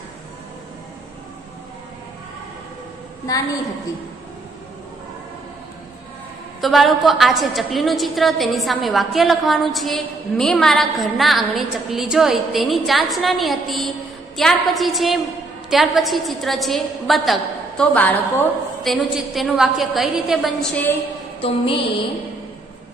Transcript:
નાની હતી. તો બાળકો, આ છે ચકલીનું ચિત્ર, તેની સામે વાક્ય લખવાનું છે. મેં મારા ઘરના આંગણે ચકલી જોઈ, તેની ચાંચ નાની હતી. ત્યાર પછી ચિત્ર છે બતક. તો બાળકો, તેનું વાક્ય કઈ રીતે બનશે? તો મેં